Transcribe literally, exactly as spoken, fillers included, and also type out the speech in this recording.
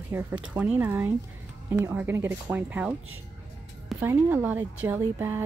Here for twenty-nine dollars, and you are gonna get a coin pouch. I'm finding a lot of jelly bags.